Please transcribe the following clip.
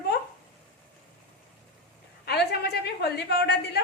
আধা চামচ আমি হলদি পাউডার দিলাম।